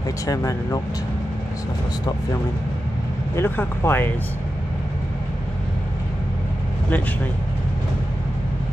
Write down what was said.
They turned round and looked, so I thought I'd stop filming. Yeah, look how quiet it is. Literally.